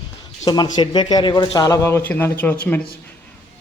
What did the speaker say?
So మనకి set back area కూడా చాలా బాగా వచ్చిందండి, చూడొచ్చు మీరు.